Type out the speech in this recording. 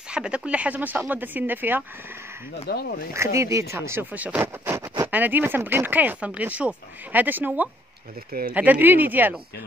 الصحة بعدا كل حاجة ما شاء الله درتي لنا فيها. لا ضروري. خديديتها. شوفوا شوفوا، أنا ديما تنبغي نقيس، تنبغي نشوف هذا شنو هو. هذا ال uni ديالو.